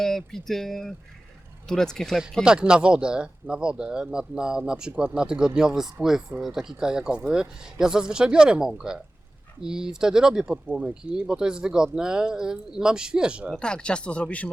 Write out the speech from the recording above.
Pity, tureckie chlebki. No tak, na wodę, na przykład na tygodniowy spływ taki kajakowy, ja zazwyczaj biorę mąkę i wtedy robię podpłomyki, bo to jest wygodne i mam świeże. No tak, ciasto zrobisz i